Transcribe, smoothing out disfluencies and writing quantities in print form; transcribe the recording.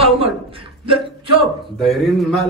هما شوف دايرين الماء.